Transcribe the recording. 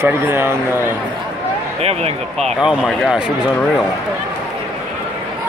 Try to get down. Everything's a parking Oh my gosh, it was unreal.